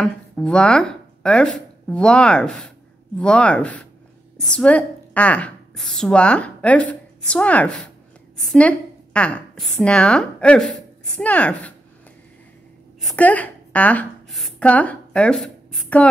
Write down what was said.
Var, erf, wharf, wharf. Sw, a, swa, erf, swarf. Sn, a, sna, erf, snarf. Sk, a, ska, erf, scarf.